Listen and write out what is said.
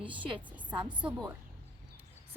Розміщується сам собор.